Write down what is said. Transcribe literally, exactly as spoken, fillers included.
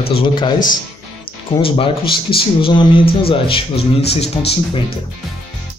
Locais com os barcos que se usam na Mini Transat, os Mini seis ponto cinquenta.